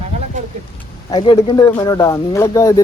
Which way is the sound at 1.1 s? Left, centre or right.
Centre.